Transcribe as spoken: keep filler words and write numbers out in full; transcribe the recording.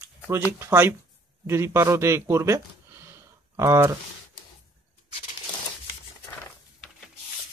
Project five যদি পারো করবে। আর।